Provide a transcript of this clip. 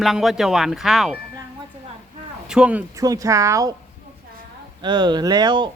ลังว่าจะหว่านข้าว กำลังว่าจะหว่านข้าว ช่วงเช้า ช่วงเช้า เออ แล้ว